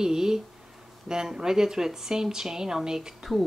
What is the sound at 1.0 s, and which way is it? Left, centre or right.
Speech, centre.